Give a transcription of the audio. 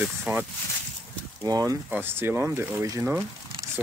The front one are still on, the original. So.